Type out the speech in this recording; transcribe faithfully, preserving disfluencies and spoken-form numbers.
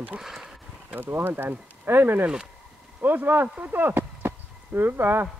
No tuohon tän. Ei mene Lupi. Usva, tuto. Hyvä.